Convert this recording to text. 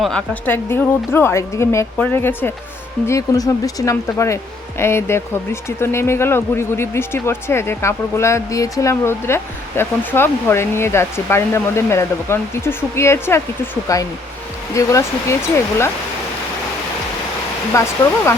আকাশটা একদিকে রৌদ্র আরেকদিকে মেঘ করে রেখেছে, যে কোনো সময় বৃষ্টি নামতে পারে। এই দেখো বৃষ্টি তো নেমে গেল, গুড়ি গুড়ি বৃষ্টি পড়ছে। যে কাপড়গুলো দিয়েছিলাম রৌদ্রে, তো এখন সব ঘরে নিয়ে যাচ্ছি, বারান্দার মধ্যে মেলে দেবো, কারণ কিছু শুকিয়েছে আর কিছু শুকায়নি। যেগুলো শুকিয়েছে এগুলা বাস করবো।